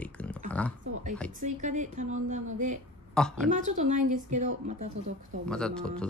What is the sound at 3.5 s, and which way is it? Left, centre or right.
Speech, centre.